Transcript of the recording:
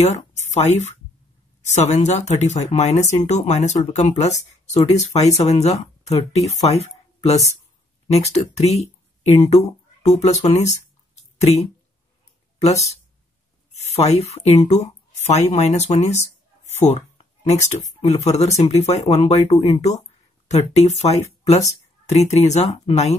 Here 5 7s are 35, minus into minus will become plus, so it is 5 7s are 35 plus next 3 into 2 plus 1 is 3 plus 5 into 5 minus 1 is 4. Next we'll further simplify 1 by 2 into 35 plus 3 3 is a 9.